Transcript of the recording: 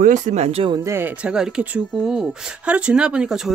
모여있으면 안 좋은데 제가 이렇게 주고 하루 지나 보니까.